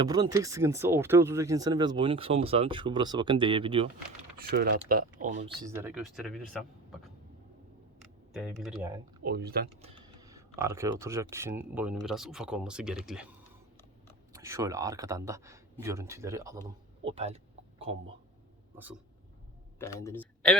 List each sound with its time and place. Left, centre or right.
0.0 s speech: centre
4.4 s speech: right
5.5 s speech: centre
8.3 s speech: centre
9.2 s speech: right
9.8 s speech: centre
14.3 s speech: centre
19.8 s a man's voice: centre